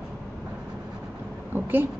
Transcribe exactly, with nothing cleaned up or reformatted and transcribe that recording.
Okay.